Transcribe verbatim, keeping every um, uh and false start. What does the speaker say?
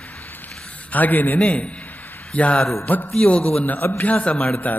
ಹಾಗೇನೇನೆ ಯಾರು ಭಕ್ತಿಯೋಗವನ್ನು ಅಭ್ಯಾಸ ಮಾಡ್ತಾರೆ.